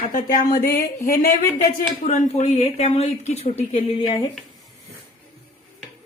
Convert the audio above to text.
आता त्यामध्ये हे नैवेद्याचे पुरणपोळी आहे, त्यामुळे इतकी छोटी केलेली आहे.